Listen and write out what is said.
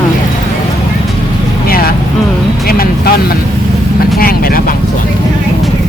เนี่ยนะ อืม นี่มันต้นมันแห้งไปแล้วบางส่วน